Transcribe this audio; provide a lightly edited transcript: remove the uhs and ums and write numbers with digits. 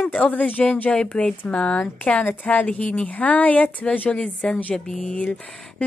Of the gingerbread man. كانت هذه نهاية رجل الزنجبيل.